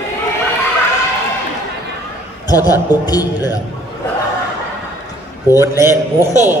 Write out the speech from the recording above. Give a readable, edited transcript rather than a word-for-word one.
พอถอดปุ๊บพี่อย่างนี้เลยเหรอ พูดเล่นโอ้โห